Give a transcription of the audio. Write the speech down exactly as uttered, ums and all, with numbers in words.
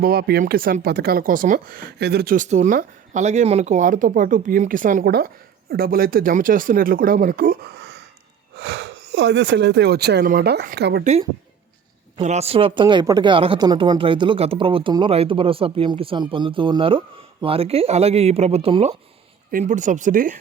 PM Kisan పథకాల కోసము ఎదురు చూస్తూ ఉన్నా. అలాగే మనకు వారితో పాటు పిఎం కిసాన్ కూడా డబ్బులు అయితే జమ చేస్తున్నట్లు కూడా మనకు ఆదేశాలు అయితే వచ్చాయన్నమాట. కాబట్టి రాష్ట్ర వ్యాప్తంగా ఇప్పటికే అర్హత ఉన్నటువంటి రైతులు గత ప్రభుత్వంలో రైతు భరోసా, పిఎం కిసాన్ పొందుతూ ఉన్నారు వారికి. అలాగే ఈ ప్రభుత్వంలో ఇన్పుట్ సబ్సిడీ.